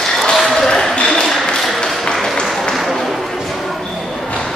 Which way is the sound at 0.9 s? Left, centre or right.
Left.